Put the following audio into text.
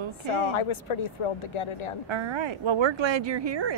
So I was pretty thrilled to get it in. All right. Well, we're glad you're here.